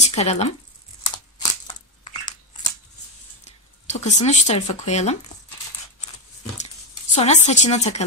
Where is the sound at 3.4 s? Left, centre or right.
Centre.